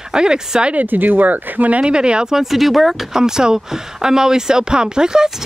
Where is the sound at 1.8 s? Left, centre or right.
Right.